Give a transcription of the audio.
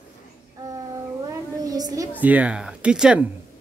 Where do you sleep? Yeah, kitchen.